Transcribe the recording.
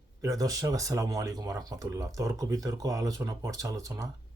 প্রিয় দর্শক, আসসালামু আলাইকুম রহমতুল্লাহ। তর্ক বিতর্ক, আলোচনা পর্যালোচনা।